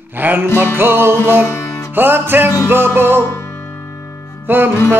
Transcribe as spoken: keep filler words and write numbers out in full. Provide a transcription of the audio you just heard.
And muckle up attend the ball. The